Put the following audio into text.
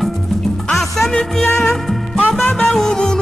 Asɛm biara ɔbɛbɛ wo mu.